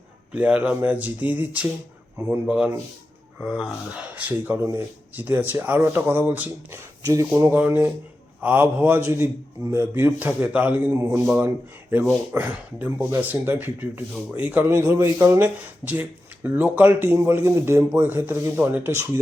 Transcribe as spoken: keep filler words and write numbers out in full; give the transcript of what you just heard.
প্লেয়াররা ম্যাচ জিতিয়ে দিচ্ছে মোহনবাগান, সেই কারণে জিতে যাচ্ছে। আরও একটা কথা বলছি, যদি কোনো কারণে আবহাওয়া যদি বিরূপ থাকে তাহলে কিন্তু মোহনবাগান এবং ডেম্পো ম্যাচ কিন্তু আমি ফিফটি ফিফটি ধরবো। এই কারণেই ধরবো, এই কারণে যে লোকাল টিম বলে কিন্তু ডেম্পো এক্ষেত্রে কিন্তু অনেকটাই সুবিধা।